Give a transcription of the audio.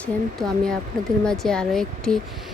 তো আমি আপনাদের মাঝে আরও একটি